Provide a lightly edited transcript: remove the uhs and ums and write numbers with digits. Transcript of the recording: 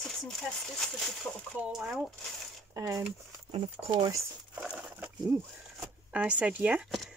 Some testers, so she put a call out, and of course, ooh, I said yeah.